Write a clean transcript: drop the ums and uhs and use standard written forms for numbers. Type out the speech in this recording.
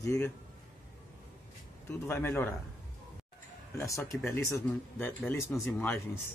Diga, tudo vai melhorar. Olha só que belíssimas, belíssimas imagens.